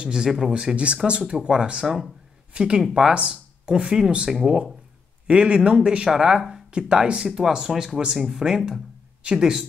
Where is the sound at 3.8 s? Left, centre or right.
Right.